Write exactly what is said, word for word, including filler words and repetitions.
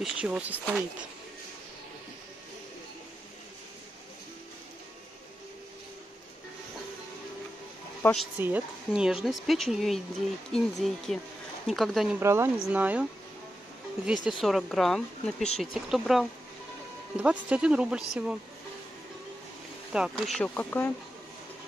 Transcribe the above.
Из чего состоит. Паштет нежный, с печенью индейки. Никогда не брала, не знаю. двести сорок грамм. Напишите, кто брал. двадцать один рубль всего. Так, еще какая?